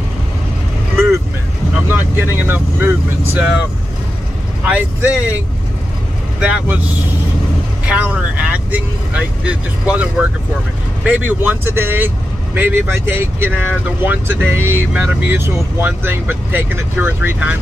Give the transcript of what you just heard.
Movement. I'm not getting enough movement. So I think that was counteracting. Like, it just wasn't working for me. Maybe once a day. Maybe if I take, you know, the once a day Metamucil is one thing, but taking it 2 or 3 times